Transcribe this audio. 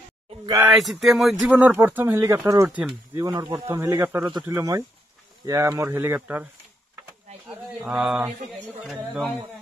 গাইছ, এতিয়া মই জীৱনৰ প্ৰথম হেলিকপ্টাৰত উঠিম। জীৱনৰ প্ৰথম হেলিকপ্টাৰত উঠিলো মই। এয়া মোৰ হেলিকপ্টাৰ একদম।